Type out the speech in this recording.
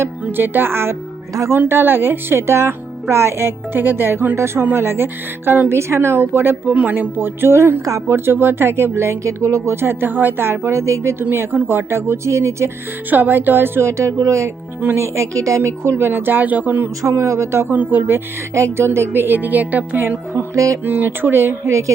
যেটা আধা ঘন্টা লাগে সেটা প্রায় 1 থেকে 1.5 ঘন্টা সময় লাগে, কারণ বিছানা উপরে মানে প্রচুর কাপড় চোপড় থাকে, ব্ল্যাঙ্কেটগুলো গোছাতে হয়। তারপরে দেখবে তুমি এখন ঘরটা গুছিয়ে নিচ্ছে, সবাই তো আর সোয়েটারগুলো মানে একই টাইমে খুলবে না, যার যখন সময় হবে তখন খুলবে। একজন দেখবে এদিকে একটা ফ্যান খুলে ছুঁড়ে রেখে।